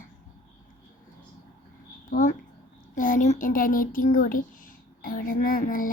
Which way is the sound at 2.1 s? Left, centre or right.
Left.